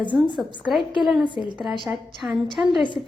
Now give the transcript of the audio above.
अजून सबस्क्राईब केलं नसेल तर अशा छान छान रेसिपी.